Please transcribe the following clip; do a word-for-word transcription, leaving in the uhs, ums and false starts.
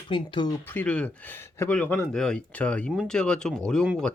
프린트 풀이를 해보려고 하는데요. 이- 자, 이 문제가 좀 어려운 것.